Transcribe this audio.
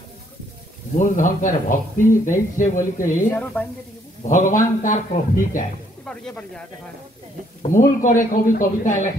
ମୂଳଧନ ତାର ଭକ୍ତି ଦେଇଛେ ବୋଲିକରି ଭଗବାନ ତାର ପ୍ରଫିଟ ଆଏ। ମୂଲ করে କବି କବିତା ଲେଖା।